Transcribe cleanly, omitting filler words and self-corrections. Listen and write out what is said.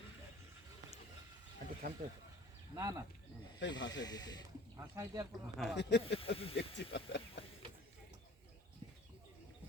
একটু থামতে। না না, এই ভাষায় দেখে। ভাষায় দেওয়ার কোনো দেখছি।